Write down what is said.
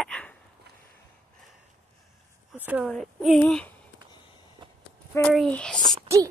Let's go. Very steep.